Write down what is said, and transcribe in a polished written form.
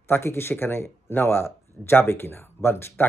তাকে কি সেখানে নেওয়া যাবে কিনা বা